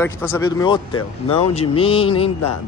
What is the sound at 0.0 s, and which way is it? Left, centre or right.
Speech, centre.